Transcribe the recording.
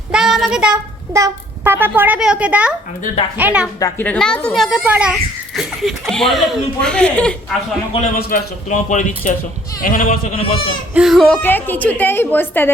দাও আমাকে, দাও দাও, পাপা পড়াবে ওকে, দাও। আমি তো ডাকি। এই নাও। ডাকি। নাও, তুমি ওকে পড়াও। পড়বে, তুমি পড়বে? আসো, আমার কোলে বসবে, আসো, তোমাকে পড়ে দিচ্ছি, আসো, এখানে বসো, এখানে বসো। ওকে কিছুতেই বসতে।